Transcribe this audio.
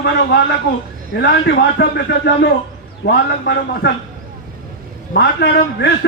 మనం వాళ్లకు ఎలాంటి వాట్సాప్ మెసేజ్లలో వాళ్ళకు మనం అసలు మాట్లాడడం వేస్ట్.